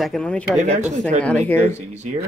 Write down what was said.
Second, let me try to get this thing out of here. Easier.